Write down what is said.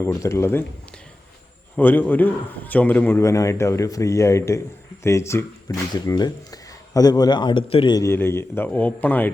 കൊടുത്തിട്ടുള്ളത്. ഒരു ചുമര് മുഴുവനായിട്ട് അവർ ഫ്രീ ആയിട്ട് തേച്ച് പിടിപ്പിച്ചിട്ടുണ്ട്. അതേപോലെ അടുത്തൊരു ഏരിയയിലേക്ക് ഇതാ ഓപ്പണായിട്ട്.